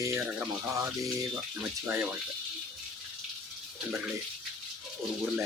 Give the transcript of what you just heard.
ஹரஹர மகாதேவ நமச்சிவாய வாழ்க. நண்பர்களே, ஒரு ஊரில்.